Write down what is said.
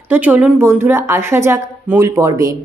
তো চলুন বন্ধুরা, আসা যাক মূল পর্বে।